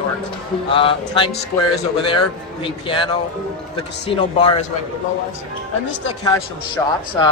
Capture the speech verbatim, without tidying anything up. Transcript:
York. Uh, Times Square is over there, Pink Piano. The casino bar is right below us. And this deck has some shops. Uh,